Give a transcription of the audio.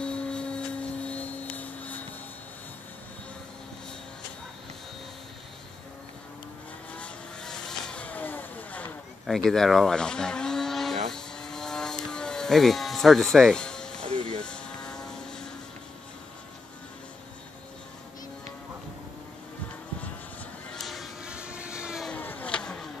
I didn't get that at all, I don't think. No? Maybe. It's hard to say. I'll do it again.